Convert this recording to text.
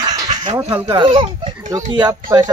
बहुत हल्का आ रहा है, जो कि आप पहचान।